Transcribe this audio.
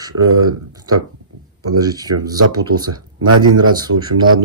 Так, подождите, запутался. На один раз, в общем, на одну.